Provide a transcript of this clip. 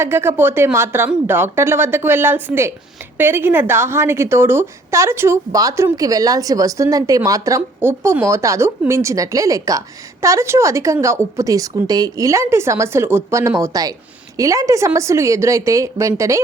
తగ్గకపోతే మాత్రం డాక్టర్ల వద్దకు వెళ్లాల్సిందే. పెరిగిన దాహానికి తోడు తరచూ బాత్రూంకి వెళ్లాల్సి వస్తుందంటే మాత్రం ఉప్పు మోతాదు మించినట్లే లెక్క. తరచూ అధికంగా ఉప్పు తీసుకుంటే ఇలాంటి సమస్యలు ఉత్పన్నమవుతాయి. ఇలాంటి సమస్యలు ఎదురైతే వెంటనే